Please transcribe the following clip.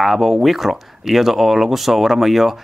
Wikro, iyada oo lagu soo waramayo.